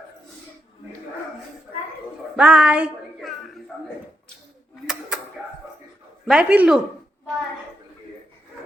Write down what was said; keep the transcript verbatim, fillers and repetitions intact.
Bye bye पिल्लू.